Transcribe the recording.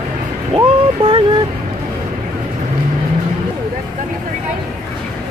Wahlburger. Ooh, that's W38.